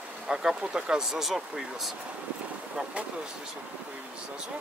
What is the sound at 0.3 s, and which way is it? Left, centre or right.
Speech, centre.